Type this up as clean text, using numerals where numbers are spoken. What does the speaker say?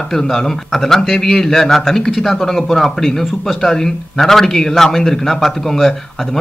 இருந்தாலும் அதெல்லாம் தேவையே இல்லை, நான் தனி கட்சி தான் தொடங்க போறேன் அப்படின்னு சூப்பர் ஸ்டாரின் நடவடிக்கைகள்லாம் அமைந்திருக்குன்னா பாத்துக்கோங்க. அது.